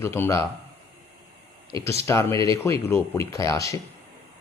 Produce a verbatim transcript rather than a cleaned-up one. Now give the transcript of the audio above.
তোমরা একটু স্টার মেরে রেখো, এগুলো পরীক্ষায় আসে।